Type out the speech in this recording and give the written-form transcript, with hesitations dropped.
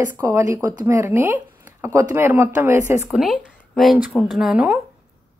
వేసుకోవాలి కొత్తిమీరని. ఆ కొత్తిమీర మొత్తం వేసేసుకుని వేయించుకుంటున్నాను.